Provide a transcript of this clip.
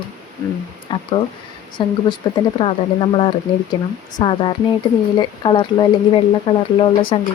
അപ്പോൾ ശംഖുപുഷ്പത്തിന്റെ പ്രാധാന്യം നമ്മൾ അറിഞ്ഞിരിക്കണം. സാധാരണയായിട്ട് നീല കളറിലോ അല്ലെങ്കിൽ വെള്ള കളറിലോ ഉള്ള ശംഖു.